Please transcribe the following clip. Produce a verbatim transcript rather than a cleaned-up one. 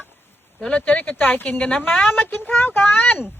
เดี๋ยวเราจะได้กระจายกินกันนะ มา มากินข้าวกัน